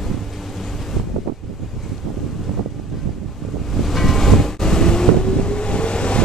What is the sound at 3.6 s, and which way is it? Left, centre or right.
Boat, centre.